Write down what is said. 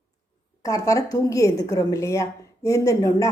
கார்த்தால தூங்கி எழுந்துக்கிறோம் இல்லையா? எழுந்துட்டோம்னா.